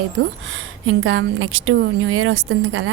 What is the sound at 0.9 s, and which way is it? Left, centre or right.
Speech, right.